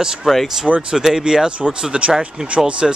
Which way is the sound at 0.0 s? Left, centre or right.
Centre.